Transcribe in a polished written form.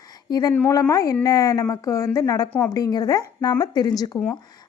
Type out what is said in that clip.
இதன் மூலமாக என்ன நமக்கு வந்து நடக்கும் அப்படிங்கிறத நாம் தெரிஞ்சுக்குவோம்.